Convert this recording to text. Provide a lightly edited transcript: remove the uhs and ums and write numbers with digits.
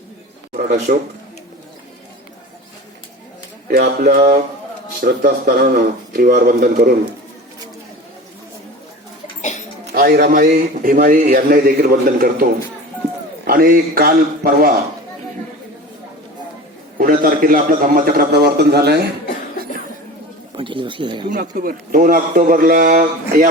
सम्राट अशोक या आपल्या श्रद्धास्थानानं त्रिवार वंदन करून आई रमाई भीमाई यांनाही देखील वंदन करतो. आणि काल परवा पुण्या तारखेला आपलं धम्मचक्र प्रवर्तन झालंय. 2 ऑक्टोबरला या.